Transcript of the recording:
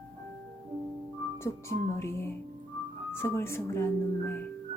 쪽진 머리에 서글서글한 눈매.